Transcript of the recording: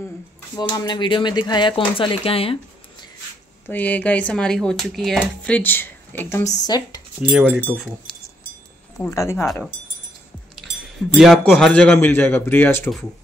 वो हमने वीडियो में दिखाया कौन सा लेके आए हैं। तो ये गाइस हमारी हो चुकी है फ्रिज एकदम सेट। ये वाली टोफू उल्टा दिखा रहे हो, ये आपको हर जगह मिल जाएगा ब्रियास टोफू।